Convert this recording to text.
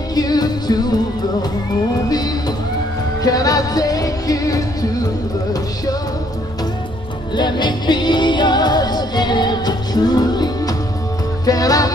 You to the movie? Can I take you to the show? Let me be yours ever truly. Can I?